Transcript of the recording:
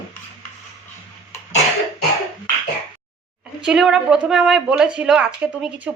Actually ওরা প্রথমে আমায় বলেছিল আজকে তুমি কিছু।